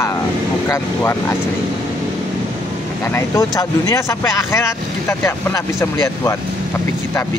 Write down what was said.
Bukan Tuhan asli. Karena itu dunia sampai akhirat kita tidak pernah bisa melihat Tuhan, tapi kita bisa.